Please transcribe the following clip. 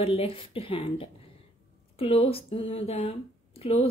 Left hand. Close.